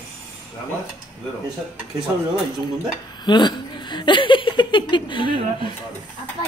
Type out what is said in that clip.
That much? Little. 괜찮으려나? 이 정도인데? 아빠.